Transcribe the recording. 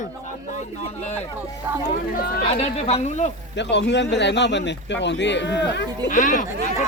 นอนเลย เดินไปฝั่งนู้นลูก เจ้าของเฮือนไปไหนนอกมันเนี่ยเจ้าของที่ อ้าว